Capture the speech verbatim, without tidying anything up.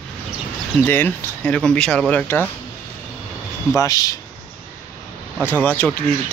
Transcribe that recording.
দেন এরকম বিশাল বড় একটা বাঁশ অথবা চটি।